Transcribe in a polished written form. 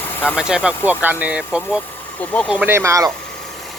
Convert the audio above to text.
ถ้าไม่ใช่พักพวกกันเนี่ยผมก็คงไม่ได้มาหรอก